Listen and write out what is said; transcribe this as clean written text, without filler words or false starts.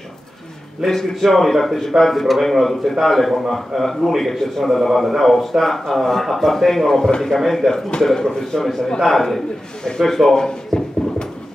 Le iscrizioni, i partecipanti provengono da tutta Italia, con l'unica eccezione della Valle d'Aosta, appartengono praticamente a tutte le professioni sanitarie e questo.